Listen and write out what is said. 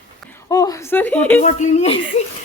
ও sorry, বটলি নিয়ে আইছি।